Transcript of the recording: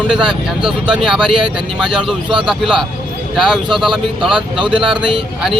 लोंढे साहेब यांचासुद्धा मी आभारी आहे. त्यांनी माझ्यावर जो विश्वास दाखविला त्या विश्वासाला मी तळात जाऊ देणार नाही आणि.